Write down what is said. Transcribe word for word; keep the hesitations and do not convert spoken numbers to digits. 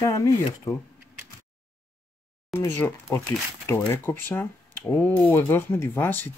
Ανοίγει αυτό. Νομίζω ότι το έκοψα. Ω, εδώ έχουμε τη βάση.